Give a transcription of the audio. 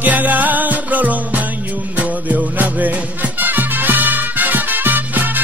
Que agarro los mañungos de una vez.